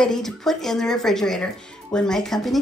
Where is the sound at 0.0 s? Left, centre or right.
Centre.